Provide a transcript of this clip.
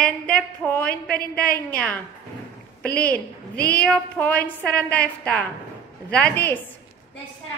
5.59 πλην 2.47. That is.